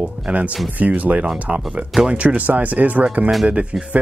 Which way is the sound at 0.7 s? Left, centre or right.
Right.